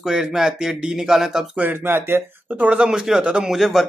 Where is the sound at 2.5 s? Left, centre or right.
Right.